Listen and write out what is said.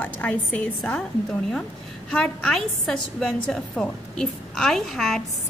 I say, sir, Antonio. Had I such venture forth, if I had.